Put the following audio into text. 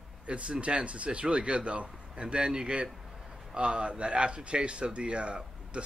It's intense. It's really good though. And then you get that aftertaste of the